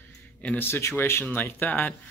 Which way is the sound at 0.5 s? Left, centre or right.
Left.